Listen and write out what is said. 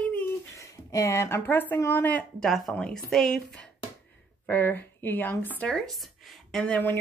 And I'm pressing on it, definitely safe for your youngsters. And then when